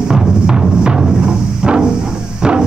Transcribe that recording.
(no speech)